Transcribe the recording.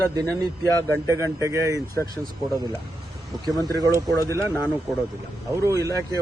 ದಿನನಿತ್ಯ ಗಂಟೆ ಗಂಟೆಗೆ ಇನ್ಸ್ಟ್ರಕ್ಷನ್ಸ್ ಕೊಡೋದಿಲ್ಲ, ಮುಖ್ಯಮಂತ್ರಿಗಳು ಕೊಡೋದಿಲ್ಲ, ನಾನು ಕೊಡೋದಿಲ್ಲ. ಅವರು ಇಲಾಖೆ.